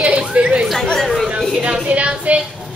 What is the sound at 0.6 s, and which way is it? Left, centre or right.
Speech, centre.